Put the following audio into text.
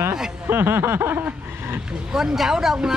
Con cháu đông lắm.